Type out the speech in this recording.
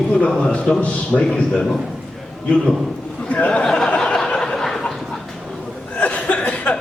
ನಮ್ಮ stumps mic is there, no? You know.